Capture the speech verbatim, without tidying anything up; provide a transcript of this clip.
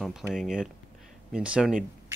On playing it. I mean, seventy.